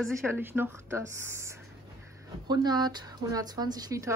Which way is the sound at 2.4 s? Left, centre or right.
Centre.